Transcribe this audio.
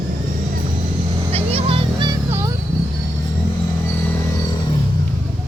Can you hold my phone?